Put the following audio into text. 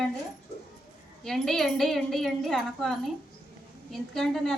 అండి ఎండి ఎండి ఎండి ఎండి అనుకోని, ఎందుకంటే నేను.